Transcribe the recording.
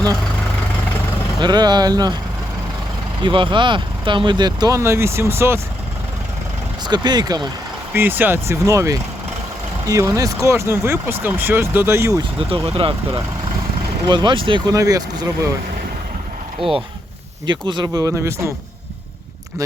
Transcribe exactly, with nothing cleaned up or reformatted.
Реально. І вага там іде тонна вісімсот з копійками в п'ятдесят в новій. І вони з кожним випуском щось додають до того трактора. От бачите, яку навіску зробили. О, яку зробили навісну.